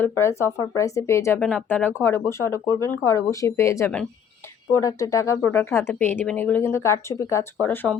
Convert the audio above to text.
Price, offer প্রাইসে পেয়ে যাবেন আপনারা। ঘরে বসে অর্ডার করবেন, ঘরে বসেই পেয়ে যাবেন। প্রোডাক্টের টাকা প্রোডাক্ট হাতে পেয়ে দিবেন। এগুলো কিন্তু কারচুপি কাজ করা।